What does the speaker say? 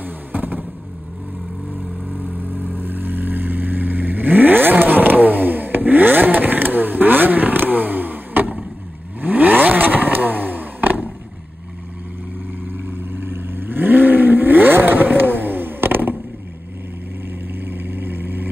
(no speech)